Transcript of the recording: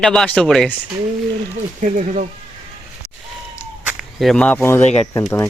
এটা বাঁশ তো পড়ে গেছে। এ মাপ অনুযায়ী কাটবেন তো নাকি?